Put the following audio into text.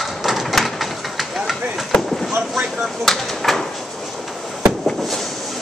Got a pin. Got a breaker. Go get it.